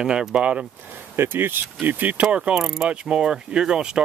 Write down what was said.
In their bottom. If you torque on them much more, you're going to start.